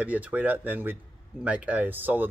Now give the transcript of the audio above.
Heavier tweeter, then we'd make a solid